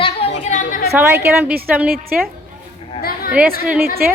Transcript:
সবাই কেরম বিশ্রাম নিচ্ছে, রেস্ট নিচ্ছে।